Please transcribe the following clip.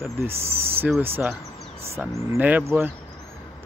Desceu essa névoa.